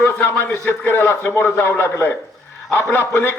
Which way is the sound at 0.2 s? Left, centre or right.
Left.